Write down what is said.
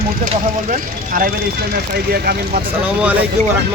মুহূর্তে কথা বলবেন আড়াইবাড়ি ইসলামিয়া সাইদিয়া কামিল মাদ্রাসা। আসসালামু আলাইকুম।